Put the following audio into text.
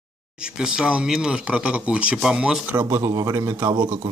Писал минус про то, как у чипа мозг работал во время того, как он.